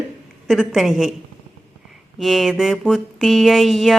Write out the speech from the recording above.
திருத்தணிகை. ஏது புத்தி ஐயா.